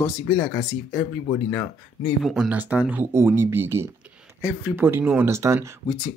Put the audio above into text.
Because e be like as if everybody now no even understand who Ooni be again. Everybody no understand wetin.